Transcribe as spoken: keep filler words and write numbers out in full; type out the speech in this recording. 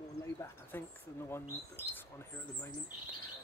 More laid back, I think, than the one that's on here at the moment.